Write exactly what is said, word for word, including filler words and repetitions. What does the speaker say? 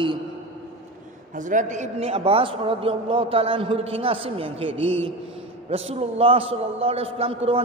Hazrat Ibn Abbas radhiyallahu ta'ala anhu kinga sim yang ke di Rasulullah sallallahu alaihi wasallam.